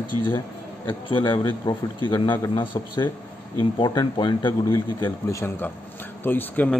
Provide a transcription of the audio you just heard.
चीज़ है। Actual average profit की गणना करना सबसे इम्पोर्टेंट पॉइंट है गुडविल की कैलकुलेशन का। तो इसके मैं